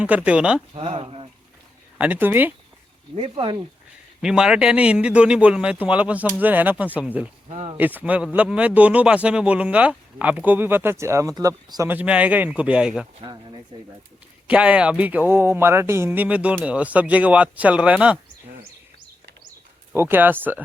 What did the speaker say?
करते हो ना? आणि तुम्ही? मी पण. मी मराठी आणि हिंदी दोन्ही बोल, मैं तुम्हाला पण समजेल, ह्यांना पण समजेल. इस मतलब मैं दोनों भाषा में बोलूंगा, आपको भी पता मतलब समझ में आएगा, इनको भी आएगा. हाँ, नहीं, सही बात है. क्या है अभी वो मराठी हिंदी में दोनों सब जगह बात चल रहा है ना. वो क्या?